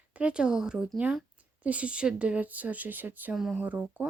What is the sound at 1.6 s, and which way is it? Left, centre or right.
Speech, right.